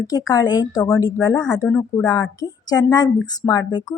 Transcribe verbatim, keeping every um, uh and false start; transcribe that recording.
ಮೊಳಕೆ ಕಾಳು ಏನು ತೊಗೊಂಡಿದ್ವಲ್ಲ ಅದನ್ನು ಕೂಡ ಹಾಕಿ ಚೆನ್ನಾಗಿ ಮಿಕ್ಸ್ ಮಾಡಬೇಕು.